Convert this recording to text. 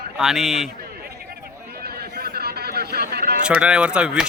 आणि छोट्या ड्रायव्हरचा.